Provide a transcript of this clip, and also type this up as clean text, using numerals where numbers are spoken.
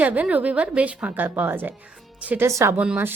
যাবেন, রবিবার বেশ ফাঁকা পাওয়া যায়, সেটা শ্রাবণ মাস।